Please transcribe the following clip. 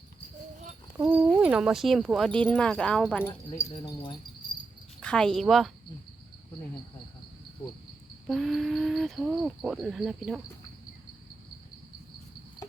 โอ้ยน้องบ่คิมผู้เอาดินมาก็เอาบัดนี้ เละเลยน้องมวย ไข่อีกบ่ คนนี้เห็นไข่ครับ ป้าโธ่กดนั่นนะพี่น้อง